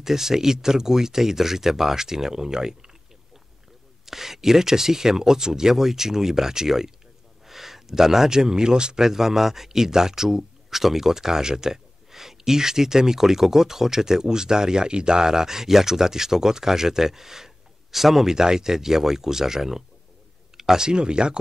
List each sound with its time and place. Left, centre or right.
0.0 s speech: centre
4.0 s speech: centre
18.3 s speech: centre